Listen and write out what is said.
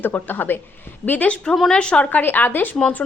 করতে হবে। বিদেশ ভ্রমণের সরকারি আদেশ।